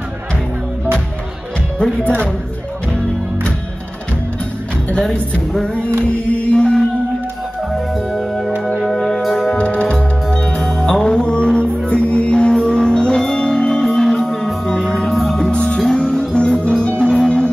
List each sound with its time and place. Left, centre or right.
2.0 s speech: centre
6.1 s music: left
7.7 s music: centre
9.6 s music: left; by 15.5 s centre
15.5 s music: left